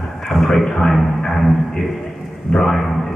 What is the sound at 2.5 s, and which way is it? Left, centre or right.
Speech, left.